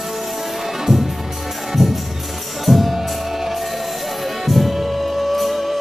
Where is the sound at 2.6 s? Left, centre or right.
Centre.